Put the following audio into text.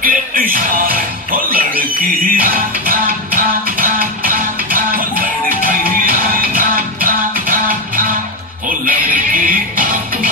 के इशारे, ओ लड़की, ओ लड़की, ओ लड़की।